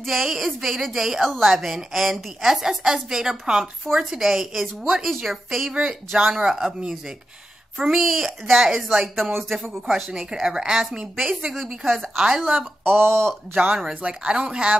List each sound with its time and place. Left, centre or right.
0.0 s a woman's voice: centre
3.8 s a woman's voice: centre
5.7 s a woman's voice: centre
7.7 s a woman's voice: centre
9.9 s a woman's voice: centre
12.2 s a woman's voice: centre
12.8 s speech: right
14.0 s speech: right